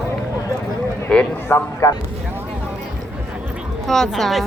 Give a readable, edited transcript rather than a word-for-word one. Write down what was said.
เห็นซ้ำกัน ทอดสา